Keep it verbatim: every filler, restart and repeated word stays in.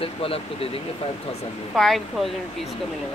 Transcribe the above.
Silk वाला आपको दे देंगे फाइव थाउजेंड में। Five thousand rupees का मिलेगा।